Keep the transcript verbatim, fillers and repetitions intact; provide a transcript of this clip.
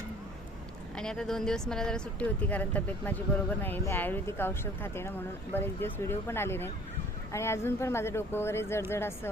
आणि आता दोन दिवस मला जरा सुट्टी होती, कारण तब्येत माझी बरोबर नाही. मी आयुर्वेदिक औषध खाते ना, म्हणून बरेच दिवस व्हिडिओ पण आले नाही. आणि अजून पण माझं डोकं वगैरे जडजड असं.